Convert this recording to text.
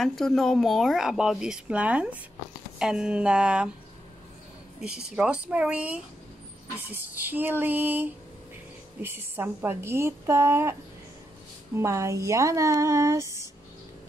Want to know more about these plants? And this is rosemary, this is chili, this is sampaguita, mayanas.